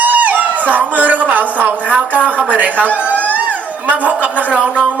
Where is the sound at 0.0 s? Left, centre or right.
Right.